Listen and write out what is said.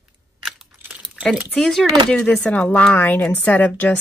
And it's easier to do this in a line instead of just